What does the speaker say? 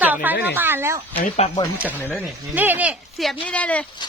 ต่อไฟเข้าบ้านแล้ว อันนี้ปลั๊กบ่อยมันจากไหนเลยนี่ นี่นี่เสียบนี่ได้เลย